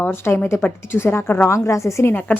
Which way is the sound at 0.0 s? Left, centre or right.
Left.